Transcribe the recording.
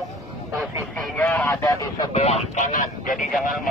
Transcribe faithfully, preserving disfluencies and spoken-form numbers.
Posisinya ada di sebelah kanan, jadi jangan.